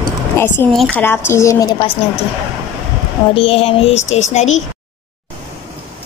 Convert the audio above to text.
ऐसी नहीं ख़राब चीज़ें मेरे पास नहीं होती। और ये है मेरी स्टेशनरी।